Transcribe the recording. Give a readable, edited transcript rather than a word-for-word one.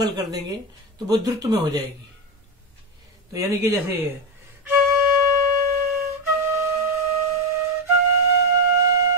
कर देंगे तो वो द्रुत में हो जाएगी। तो यानी कि जैसे।